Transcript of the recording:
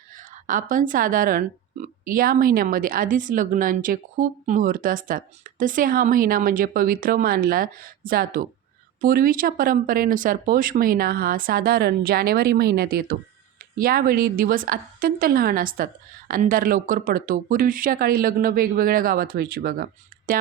आपण साधारण या महिन्यामध्ये आधीच लग्नांचे खूप मुहूर्त असतात. तसे हा महिना म्हणजे पवित्र मानला जातो. पूर्वीच्या परंपरेनुसार पौष महिना हा साधारण जानेवारी महिन्यात येतो. यावेळी दिवस अत्यंत लहान असतात, अंधार लवकर पडतो. पूर्वीच्या काळी लग्न वेगवेगळ्या गावात व्हायची बघा. त्या.